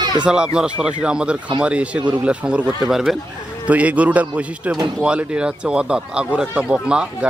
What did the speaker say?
এছাড়া আপনারা সরাসরি আমাদের খামারে এসে গরুগুলো সংগ্রহ করতে পারবেন। তো এই গরুটার বৈশিষ্ট্য এবং কোয়ালিটি, এটা হচ্ছে অদাঁত আগর একটা বকনা।